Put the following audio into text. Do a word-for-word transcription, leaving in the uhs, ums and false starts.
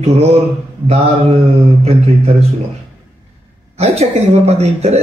Tuturor, dar pentru interesul lor. Aici, când e vorba de interes,